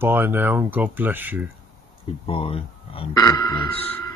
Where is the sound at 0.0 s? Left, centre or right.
Centre.